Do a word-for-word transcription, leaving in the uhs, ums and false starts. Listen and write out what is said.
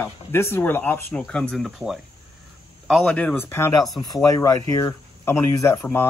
This is where the optional comes into play. All I did was pound out some fillet right here. I'm gonna use that for my